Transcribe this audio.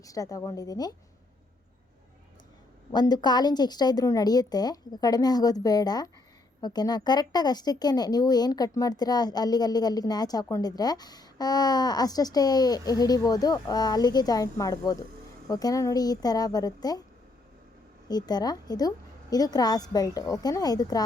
Extra ತೊಗೊಂಡಿದ್ದೀನಿ. ಒಂದು ಕಾಲು inch extra ಇದ್ದರೂ ನಡೆಯುತ್ತೆ, ಕಡಿಮೆ ಆಗೋದು ಬೇಡ, ಓಕೆನಾ? ಕರೆಕ್ಟಾಗಿ ಅಷ್ಟಕ್ಕೇ ನೀವು ಏನು ಕಟ್ ಮಾಡ್ತೀರಾ ಅಲ್ಲಿಗೆ ಅಲ್ಲಿಗೆ ಅಲ್ಲಿಗೆ ನ್ಯಾಚ್ ಹಾಕ್ಕೊಂಡಿದ್ರೆ ಅಷ್ಟಷ್ಟೇ ಹಿಡಿಬೋದು, ಅಲ್ಲಿಗೆ ಜಾಯಿಂಟ್ ಮಾಡ್ಬೋದು, ಓಕೆನಾ? ನೋಡಿ, ಈ ಥರ ಬರುತ್ತೆ. ಈ ಥರ ಇದು ಕ್ರಾಸ್ ಬೆಲ್ಟ್, ಓಕೆನಾ? ಇದು ಕ್ರಾಸ್.